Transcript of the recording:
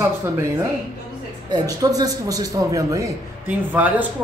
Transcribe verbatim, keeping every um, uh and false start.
Também, né? Sim, todos esses. É, de todos esses que vocês estão vendo aí, tem várias cores.